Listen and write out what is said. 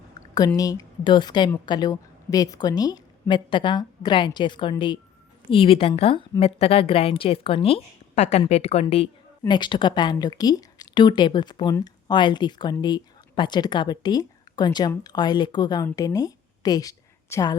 కొన్ని దోసకాయ ముక్కలు వేసుకొని మెత్తగా గ్రైండ్ చేసుకోండి. ఈ విధంగా మెత్తగా గ్రైండ్ చేసుకొని పక్కన పెట్టుకోండి. నెక్స్ట్ ఒక ప్యాన్లోకి 2 table spoon oil తీసుకోండి. పచ్చడి కాబట్టి కొంచెం ఆయిల్ ఎక్కువగా ఉంటేనే టేస్ట్ చాలా.